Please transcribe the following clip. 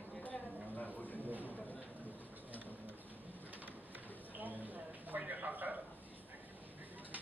Open చేస్తాం sir.